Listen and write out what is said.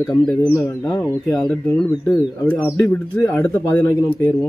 Comment எதுவுமே வேண்டாம். Okay, already விட்டு அப்படி விட்டுட்டு அடுத்த பாதை நோக்கி நம்ம போயிடுவோம்.